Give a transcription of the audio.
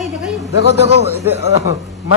देखो देखो।